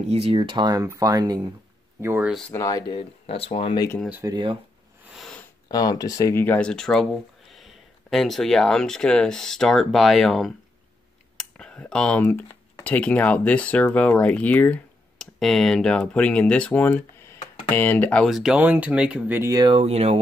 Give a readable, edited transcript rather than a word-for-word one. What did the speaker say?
Easier time finding yours than I did. That's why I'm making this video, to save you guys the trouble. And so yeah, I'm just gonna start by taking out this servo right here and putting in this one. And I was going to make a video, you know,